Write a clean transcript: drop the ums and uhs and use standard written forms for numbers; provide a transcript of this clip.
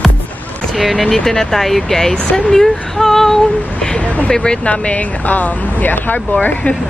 So, nandito na tayo guys sa Nyhavn. Ang favorite naming, yeah, harbor.